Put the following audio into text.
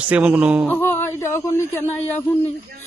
এমন কোনো? এটা ওখানে কেন ইয়া শুনি।